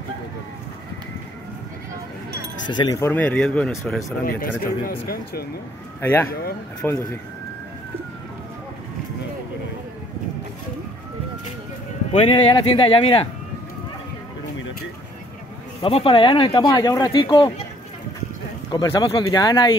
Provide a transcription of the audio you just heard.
Este es el informe de riesgo de nuestro gestor ambiental. Canchas, ¿no? Allá, al fondo, sí. Pueden ir allá a la tienda, allá, mira. Pero mira que... Vamos para allá, nos sentamos allá un ratico. Conversamos con doña Ana y...